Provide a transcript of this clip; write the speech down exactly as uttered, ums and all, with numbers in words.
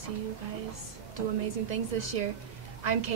See you guys do amazing things this year. I'm Kate.